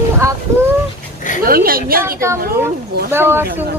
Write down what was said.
Aku Lu nyanyi gitu kamu mulu, bosan. Bahwa sungguh.